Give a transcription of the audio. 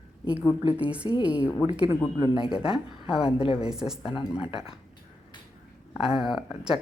ఈ గుడ్లు తీసి ఉడికిన గుడ్లు ఉన్నాయి కదా, అవి అందులో వేసేస్తాను అనమాట.